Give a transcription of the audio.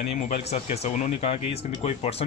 Mobile के साथ कैसा, उन्होंने कहा कि इसके अंदर कोई पर्सन।